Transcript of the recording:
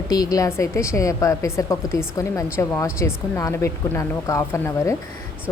Tea glass అయితే పెసరపప్పు తీసుకొని మంచిగా వాష్ చేసుకుని నానబెట్టుకున్నాను ఒక half an hour. So.